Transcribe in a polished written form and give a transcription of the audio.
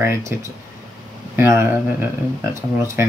Created, you know, that was.